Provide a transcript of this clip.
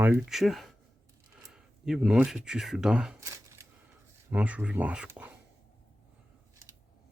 І вносячи сюди нашу змазку.